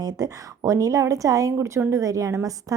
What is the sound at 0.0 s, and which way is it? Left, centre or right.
Speech, right.